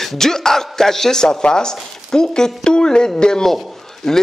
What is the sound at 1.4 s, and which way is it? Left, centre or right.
A man's voice, left.